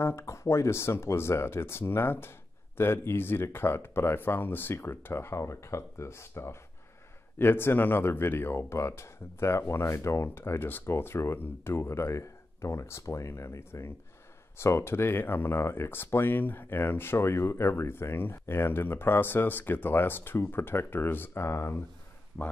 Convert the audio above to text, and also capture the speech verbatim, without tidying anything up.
Not quite as simple as that. It's not that easy to cut, but I found the secret to how to cut this stuff. It's in another video, but that one I don't, I just go through it and do it. I don't explain anything. So today I'm gonna explain and show you everything, and in the process get the last two protectors on.